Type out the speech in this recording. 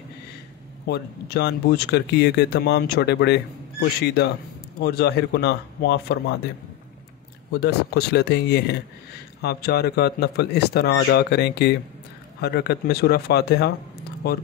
और जानबूझकर किए गए तमाम छोटे बड़े पोशीदा और ज़ाहिर गुनाह मुआफ़ फरमा दे। वो 10 खुसलतें ये हैं। आप 4 रकात नफ़ल इस तरह अदा करें कि हर रकत में सूरह फ़ातिहा और।